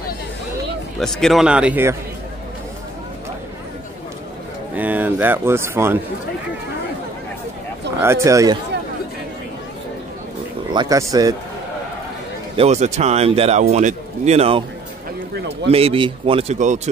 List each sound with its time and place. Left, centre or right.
1.0 s speech: centre
4.7 s speech: centre
8.0 s speech: centre
10.7 s speech: centre
12.5 s speech: right
15.3 s speech: right
15.7 s speech: right